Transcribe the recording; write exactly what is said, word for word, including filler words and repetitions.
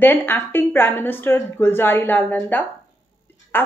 Then acting Prime Minister Gulzari Lal Nanda.